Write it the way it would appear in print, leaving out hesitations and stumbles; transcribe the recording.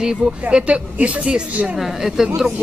Его, это естественно, это другое.